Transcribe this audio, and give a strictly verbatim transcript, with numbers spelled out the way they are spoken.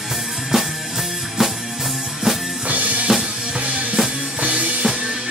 (no speech)